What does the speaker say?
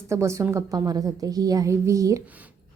बसून गप्पा मारत होते. ही आहे विहीर.